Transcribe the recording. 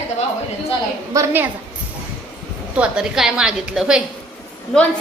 बरं, न्या जा. तो तरी काय मागितलं होय? लोणचं.